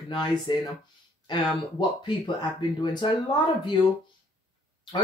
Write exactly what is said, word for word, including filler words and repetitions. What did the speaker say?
Recognizing um, what people have been doing. So a lot of you are